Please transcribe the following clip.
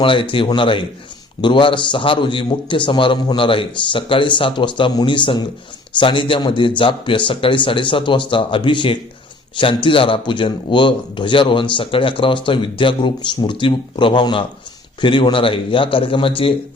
येथे होणार आहे. गुरुवार 6 रोजी मुख्य समारंभ होणार आहे. सकाळी 7 वाजता मुनिसंघ सानिध्यामध्ये जाप्य, सकाळी 7:30 वाजता अभिषेक, शांतिधारा पूजन व ध्वजारोहण, सकाळी 11 वाजता विद्याग्रुप स्मृती प्रभावना फेरी होणार आहे. या कार्यक्रमाचे.